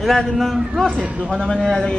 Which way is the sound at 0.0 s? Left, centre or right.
Centre.